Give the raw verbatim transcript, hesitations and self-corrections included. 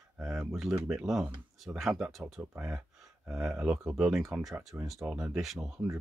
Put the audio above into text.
um, was a little bit low. So they had that topped up by a, uh, a local building contractor who installed an additional hundred.